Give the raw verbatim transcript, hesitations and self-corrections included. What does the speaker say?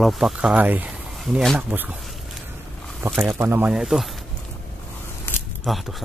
Kalau pakai ini enak bosku. Pakai apa namanya itu? Ah tuh.